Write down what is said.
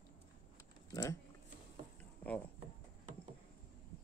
Né? Ó.